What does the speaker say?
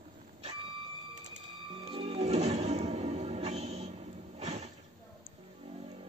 (no speech)